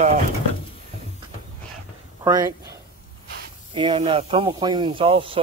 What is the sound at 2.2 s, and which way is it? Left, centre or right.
Speech, centre.